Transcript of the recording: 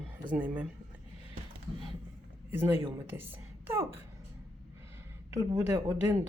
З ними знайомитись. Так. Тут буде один.